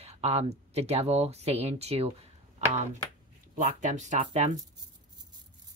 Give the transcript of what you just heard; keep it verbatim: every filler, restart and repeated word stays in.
Um, the devil, Satan, to um, block them, stop them.